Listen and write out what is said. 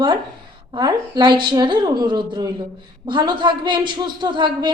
আর like শেয়ারের অনুরোধ রইল। ভালো থাকবেন, সুস্থ থাকবেন।